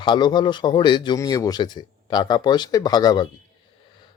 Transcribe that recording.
ভালো ভালো শহরে জমিয়ে বসেছে, টাকা পয়সায় ভাগাভাগি।